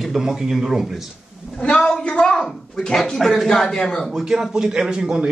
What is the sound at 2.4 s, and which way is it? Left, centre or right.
Speech, centre.